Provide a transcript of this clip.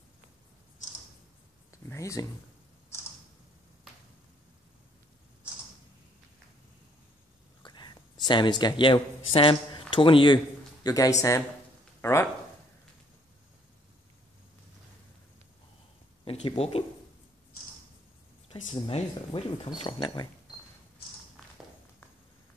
It's amazing. Look at that. Sam is gay. Yeah, Sam, talking to you. You're gay, Sam. Alright? Gonna keep walking? This place is amazing. Where did we come from? That way.